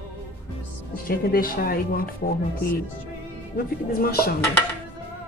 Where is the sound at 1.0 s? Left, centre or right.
Left.